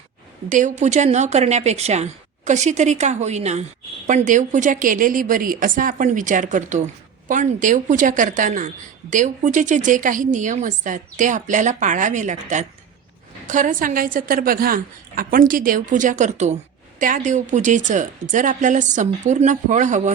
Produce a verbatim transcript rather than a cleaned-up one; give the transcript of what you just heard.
देवपूजा न करण्यापेक्षा कशी तरी का होईना पण देवपूजा केलेली बरी असा आपण विचार करतो. पण देवपूजा करताना देवपूजेचे जे काही नियम असतात ते आपल्याला पाळावे लागतात. खरं सांगायचं तर बघा, आपण जी देवपूजा करतो त्या देवपूजेचं जर आपल्याला संपूर्ण फळ हवं.